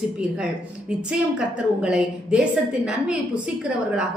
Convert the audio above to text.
புசிப்பீர்கள். நிச்சயம் கர்த்தர் உங்களை தேசத்தின் நன்மையை புசிக்கிறவர்களாக.